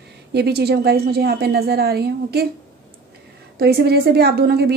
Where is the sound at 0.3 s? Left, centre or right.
Right.